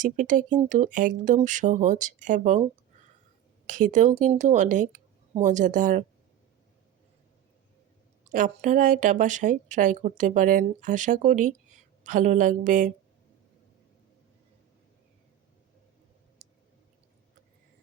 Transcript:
রেসিপিটা কিন্তু একদম সহজ এবং খেতেও কিন্তু অনেক মজাদার। আপনারা এটা বাসায় ট্রাই করতে পারেন, আশা করি ভালো লাগবে।